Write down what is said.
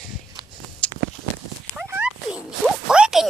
What happened? Who organized?